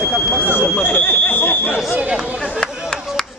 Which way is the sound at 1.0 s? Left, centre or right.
Left.